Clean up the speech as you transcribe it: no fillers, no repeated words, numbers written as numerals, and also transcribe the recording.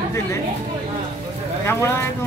दिले, त्यामुळे एक.